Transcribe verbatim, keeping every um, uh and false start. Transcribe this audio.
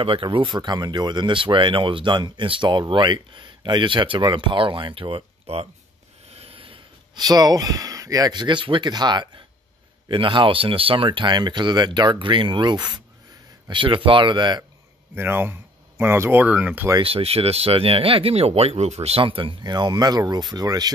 Have like a roofer come and do it. Then this way I know it's done, installed right. I just have to run a power line to it. But so, yeah, 'cause it gets wicked hot in the house in the summertime because of that dark green roof. I should have thought of that, you know, when I was ordering the place. I should have said, yeah, yeah, give me a white roof or something. You know, metal roof is what I should